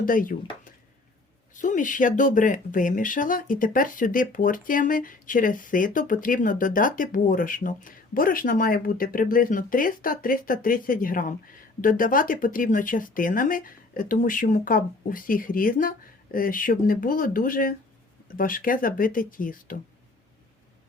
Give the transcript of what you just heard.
Додаю. Суміш я добре вимішала і тепер сюди порціями через сито потрібно додати борошно. Борошна має бути приблизно 300-330 грам. Додавати потрібно частинами, тому що мука у всіх різна, щоб не було дуже важке забите тісто.